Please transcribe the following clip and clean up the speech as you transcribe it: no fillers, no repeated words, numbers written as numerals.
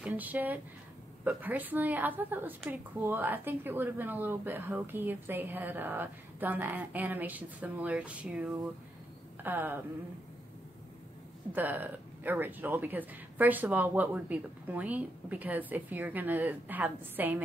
And shit. But personally, I thought that was pretty cool. I think it would have been a little bit hokey if they had done the animation similar to the original, because first of all, what would be the point? Because if you're gonna have the same